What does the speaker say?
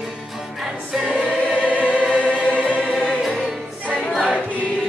And sing, sing like.